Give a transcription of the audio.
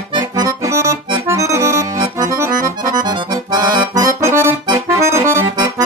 (no speech)